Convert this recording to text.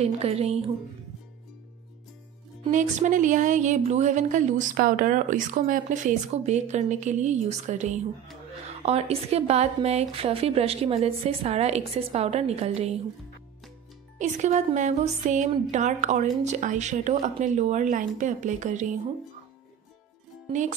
Blend कर रही हूँ। नेक्स्ट मैंने लिया है ये ब्लू हेवन का लूज़ पाउडर और इसको मैं अपने फेस को बेक करने के लिए यूज़ कर रही हूँ। और इसके बाद मैं एक फ्लफ़ी ब्रश की मदद से सारा एक्सेस पाउडर निकल रही हूँ। इसके बाद मैं वो same dark orange eye shadow अपने लोअर लाइन पे अप्लाई कर रही हूँ। नेक्स्ट।